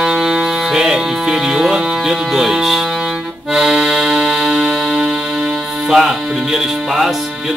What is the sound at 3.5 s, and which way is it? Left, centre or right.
Accordion, centre.